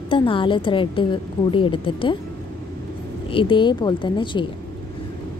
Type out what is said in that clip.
4 thread കൂടി എടുത്തിട്ട് ഇതേപോലെ തന്നെ ചെയ്യാം.